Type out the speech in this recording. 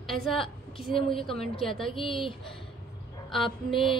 ऐसा किसी ने मुझे कमेंट किया था कि आपने।